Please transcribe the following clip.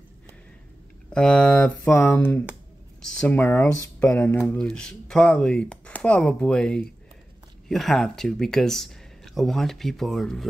From somewhere else, but I'm not really, probably you have to, because a lot of people are